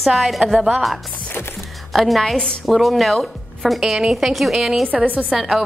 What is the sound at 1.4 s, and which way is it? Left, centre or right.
Speech, left.